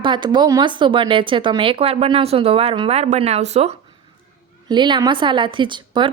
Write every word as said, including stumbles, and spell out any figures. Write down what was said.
ભાત બહુ મસ્ત બને છે. તમે એકવાર બનાવશો તો વારંવાર બનાવશો. લીલા મસાલાથી જ ભર.